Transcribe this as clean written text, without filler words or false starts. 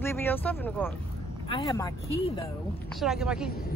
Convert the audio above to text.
Leaving your stuff in the car. I have my key though. Should I get my key?